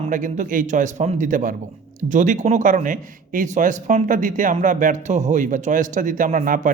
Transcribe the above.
আমরা কিন্তু এই চয়েস ফর্ম দিতে পারবো। যদি কোনো কারণে এই চয়েস ফর্মটা দিতে আমরা ব্যর্থ হই বা চয়েসটা দিতে আমরা না পারি।